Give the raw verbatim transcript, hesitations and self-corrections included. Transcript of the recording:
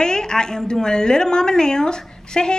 I am doing little mama nails. Say hey.